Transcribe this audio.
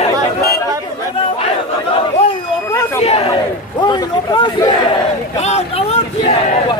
We oppose! We oppose! Out, out!